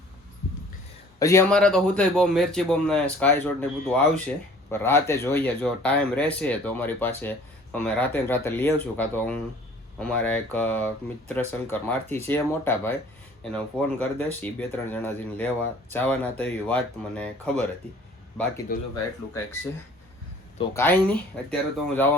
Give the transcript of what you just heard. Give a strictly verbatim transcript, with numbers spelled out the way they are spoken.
હજી અમારા તો હુતય બોમ્બ, મિર્ચી બોમ્બ ને સ્કાય શોટ ને બધું આવશે, પણ રાતે જોઈએ, જો ટાઈમ રહેશે તો અમારી પાસે અમે રાતે ને રાતે લઈ આવશું, કાં તો હું અમારા એક અ, મિત્ર શંકર મારથી છે મોટા ભાઈ, એને હું ફોન કરી દઈશ. એ બે ત્રણ જણા જઈને લેવા જવાના હતા એવી વાત મને ખબર હતી. બાકી તો જો ભાઈ એટલું કંઈક છે, તો કાંઈ નહીં, અત્યારે તો હું જવા.